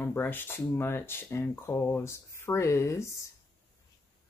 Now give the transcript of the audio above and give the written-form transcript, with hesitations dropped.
Brush too much and cause frizz.